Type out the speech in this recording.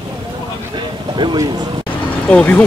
Oh, bihu.